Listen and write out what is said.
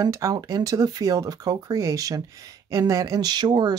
Out into the field of co-creation and that ensures